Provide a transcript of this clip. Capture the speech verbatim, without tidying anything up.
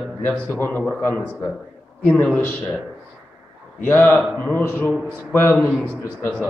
Для всього Новоархангельська і не лише. Я можу з впевненістю сказати.